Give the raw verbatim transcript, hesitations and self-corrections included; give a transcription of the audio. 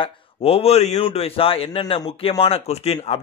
ஒவ்வொரு யூனிட் வைஸாக என்னென்ன முக்கியமான கொஸ்டின்.